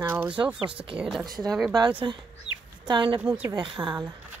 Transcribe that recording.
Nou, de zoveelste keer dat ik ze daar weer buiten de tuin heb moeten weghalen.